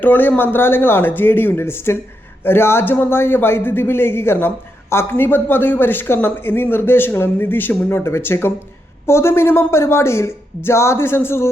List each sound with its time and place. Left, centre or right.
0.0 s speech: left